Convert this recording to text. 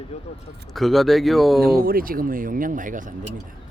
거가대교 너무 오래 찍으면 용량 많이 가서 안 됩니다.